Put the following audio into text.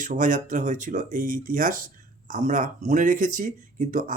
শোভাযাত্রা হয়েছিল, এই ইতিহাস আমরা মনে রেখেছি। কিন্তু।